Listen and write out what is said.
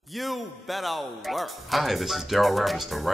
You better work. Hi, this is Darryl Roberts, the